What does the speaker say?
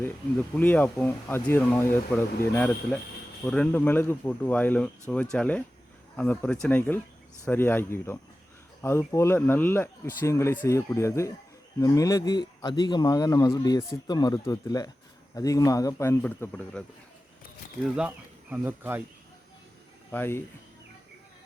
இந்த புளியாப்பம் அஜீரணம் ஏற்படக்கூடிய நேரத்தில் ஒரு 2 மிளகு போட்டு வாயில் சுவைச்சாலே அந்த பிரச்சனைகள் சரியாகிவிடும். அதுபோல் நல்ல விஷயங்களை செய்யக்கூடியது இந்த மிளகு. அதிகமாக நம்மளுடைய சித்த மருத்துவத்தில் அதிகமாக பயன்படுத்தப்படுகிறது. இதுதான் அந்த காய்.